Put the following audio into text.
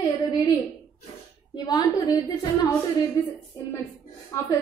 Reading. You want to read the children, how to read these elements? After.